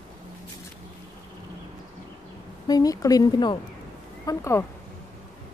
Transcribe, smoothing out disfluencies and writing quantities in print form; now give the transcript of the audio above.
ไม่มีกลิ่นพี่น้อง มันก็